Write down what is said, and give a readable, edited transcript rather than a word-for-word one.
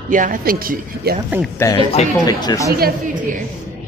Yeah, I think better take pictures. We get food here.